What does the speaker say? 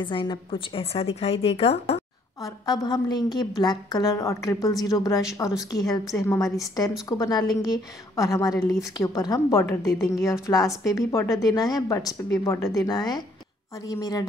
Design अब कुछ ऐसा दिखाई देगा। और अब हम लेंगे ब्लैक कलर और 000 ब्रश और उसकी हेल्प से हम हमारी स्टेम्स को बना लेंगे और हमारे लीव्स के ऊपर हम बॉर्डर दे देंगे और फ्लावर्स पे भी बॉर्डर देना है, बड्स पे भी बॉर्डर देना है। और ये मेरा।